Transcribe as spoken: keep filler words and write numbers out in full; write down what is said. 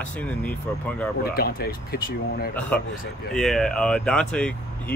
I seen the need for a point guard. Or did Dante pitch you on it? Or what was it? Yeah, yeah uh, Dante, he.